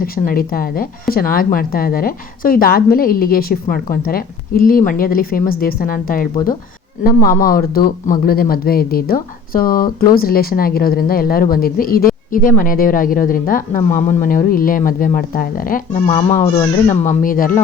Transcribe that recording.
ನಡೀತಾ ಇದೆ, ಚೆನ್ನಾಗಿ ಮಾಡ್ತಾ ಇದ್ದಾರೆ. ಸೊ ಇದಾದಮೇಲೆ ಇಲ್ಲಿಗೆ ಶಿಫ್ಟ್ ಮಾಡ್ಕೊತಾರೆ. ಇಲ್ಲಿ ಮಂಡ್ಯದಲ್ಲಿ ಫೇಮಸ್ ದೇವಸ್ಥಾನ ಅಂತ ಹೇಳ್ಬೋದು. ನಮ್ಮ ಮಾಮ ಅವ್ರದ್ದು ಮಗಳದೇ ಮದುವೆ ಇದ್ದಿದ್ದು. So close relation ಆಗಿರೋದ್ರಿಂದ ಎಲ್ಲರೂ ಬಂದಿದ್ವಿ. ಇದೇ ಮನೆ ದೇವರಾಗಿರೋದ್ರಿಂದ ನಮ್ಮ ಮಾಮನ ಮನೆಯವರು ಇಲ್ಲೇ ಮದುವೆ ಮಾಡ್ತಾ ಇದ್ದಾರೆ. ನಮ್ಮ ಮಾಮ ಅವರು ಅಂದರೆ ನಮ್ಮ ಮಮ್ಮಿ ಇದ್ದಾರಲ್ಲ.